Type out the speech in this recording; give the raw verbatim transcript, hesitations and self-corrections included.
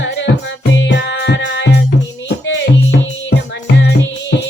دھرم پیارا، اسیں نی تیری این مننی۔